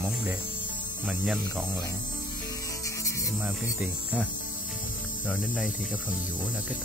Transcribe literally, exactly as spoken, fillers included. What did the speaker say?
Móng đẹp mà nhanh gọn lẹ để mau kiếm tiền ha. Rồi đến đây thì cái phần dũa đã kết thúc.